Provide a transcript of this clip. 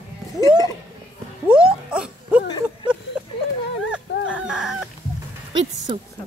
It's so cute.